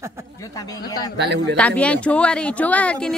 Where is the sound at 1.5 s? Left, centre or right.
Centre.